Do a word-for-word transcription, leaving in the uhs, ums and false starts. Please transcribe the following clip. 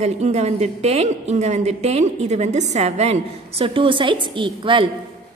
இங்கே வந்து டென், இங்கே வந்து டென், இது வந்து seven. So two sides equal.